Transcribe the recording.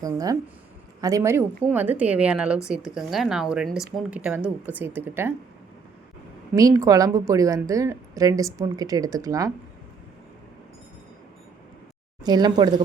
அதே மாதிரி உப்பும் வந்து தேவையான அளவுக்கு சேர்த்துக்கோங்க. நான் ஒரு 2 ஸ்பூன் கிட்ட வந்து உப்பு சேர்த்துக்கிட்டேன். மீன் குழம்பு பொடி வந்து 2 ஸ்பூன் கிட்ட எடுத்துக்கலாம். எல்லாம் போட்டதுக்கு.